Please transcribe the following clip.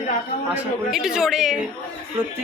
আশা করি একটু জোরে। প্রত্যেক।